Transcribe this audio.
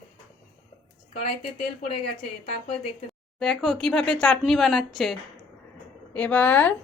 কড়াইতে তেল পড়ে গেছে, তারপরে দেখতে দেখো কিভাবে চাটনি বানাচ্ছে। এবার।